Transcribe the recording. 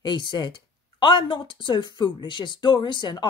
He said, "I am not so foolish as Doris and